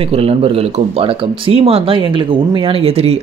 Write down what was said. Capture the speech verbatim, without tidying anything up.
குரல் நண்பர்களுக்கும் வணக்கம். சீமான் தான் எங்களுக்கு உண்மையான எதிரி.